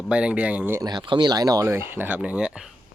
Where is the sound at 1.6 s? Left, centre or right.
Right.